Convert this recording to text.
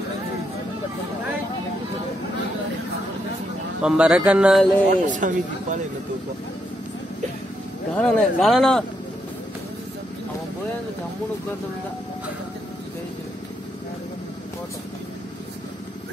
பம்பர கண்ணாலே. காணா காணா. அவன் போய் அங்க ஜம்முன்னு உட்கார்ந்து.